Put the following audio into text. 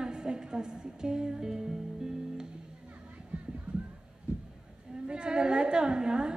Affecta sikkert. En beetje de letter, ja.